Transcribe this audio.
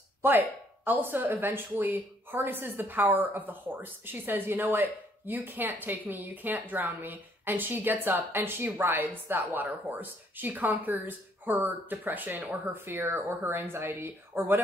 But Elsa eventually harnesses the power of the horse. She says, you know what? You can't take me, you can't drown me. And she gets up and she rides that water horse. She conquers her depression or her fear or her anxiety or whatever.